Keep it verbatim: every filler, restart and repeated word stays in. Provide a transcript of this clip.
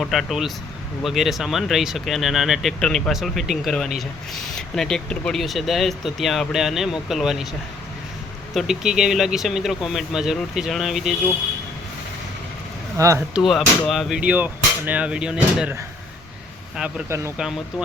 મોટા ટૂલ્સ વગેરે સામાન રહી શકે અને આને ટ્રેક્ટરની પાછળ ફિટિંગ કરવાની છે. અને ટ્રેક્ટર પડ્યું છે દહેજ, તો ત્યાં આપણે આને મોકલવાની છે. તો ટિક્કી કેવી લાગી છે મિત્રો, કોમેન્ટમાં જરૂરથી જણાવી દેજો. હા, હતું આપણો આ વિડીયો અને આ વિડીયોની અંદર આ પ્રકારનું કામ હતું.